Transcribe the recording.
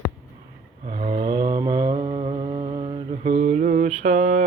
আমার হলো।